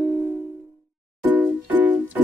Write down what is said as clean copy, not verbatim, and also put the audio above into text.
(no speech)